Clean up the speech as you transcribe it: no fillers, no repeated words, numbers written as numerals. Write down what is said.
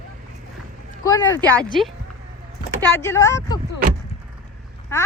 कोण आहे ती आजी? त्या आजीला ओळखतो का तू? हा.